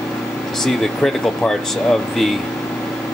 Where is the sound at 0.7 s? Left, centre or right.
Centre.